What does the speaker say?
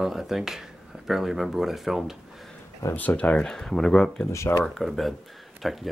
I think I barely remember what I filmed. I'm so tired. I'm gonna go up, get in the shower, go to bed. Talk to you guys.